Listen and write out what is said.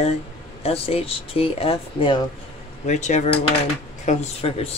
SHTF meal, whichever one comes first.